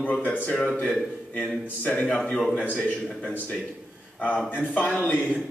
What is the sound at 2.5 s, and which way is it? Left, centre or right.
Speech, left.